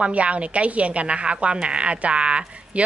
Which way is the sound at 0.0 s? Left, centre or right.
Right.